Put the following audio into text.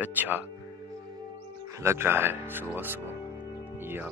अच्छा लग रहा है सुबह सुबह। ये।